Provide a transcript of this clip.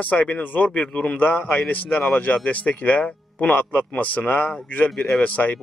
Sahibinin zor bir durumda ailesinden alacağı destekle bunu atlatmasına, güzel bir eve sahip